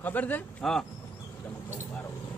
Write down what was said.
ખબર છે? હા. તમે કહું બારો.